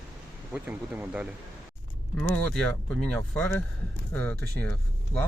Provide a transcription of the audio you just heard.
Потім будемо далі. Ну от я поміняв фари, точніше.